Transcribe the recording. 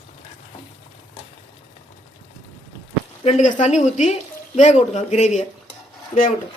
2 class தண்ணி ஊற்றி வேக விட்டுக்கலாம். கிரேவியை வேக விட்டு.